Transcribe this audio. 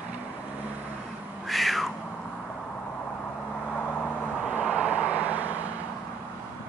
Whew.